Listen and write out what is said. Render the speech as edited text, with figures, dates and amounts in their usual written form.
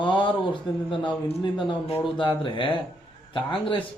ಸುಮಾರು ವರ್ಷದಿಂದ ನಾವು ಹಿಂದಿನಿಂದ ನಾವು ನೋಡುವುದಾದರೆ ಕಾಂಗ್ರೆಸ್.